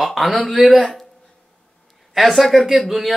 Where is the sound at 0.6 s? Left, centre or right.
Centre.